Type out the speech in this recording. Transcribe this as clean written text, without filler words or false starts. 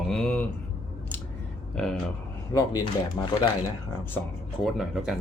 ลอกเลียนแบบมาก็ได้นะส่องโค้ดหน่อยแล้วกัน